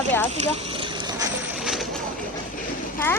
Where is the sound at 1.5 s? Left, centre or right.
Centre.